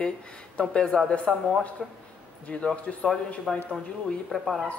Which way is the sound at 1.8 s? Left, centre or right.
Centre.